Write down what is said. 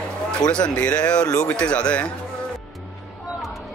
थोड़ा सा अंधेरा है और लोग इतने ज़्यादा हैं।